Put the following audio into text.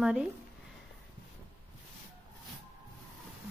Marie.